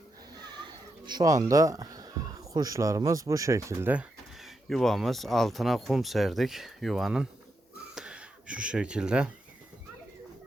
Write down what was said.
Şu anda kuşlarımız bu şekilde. Yuvamız altına kum serdik yuvanın. Şu şekilde.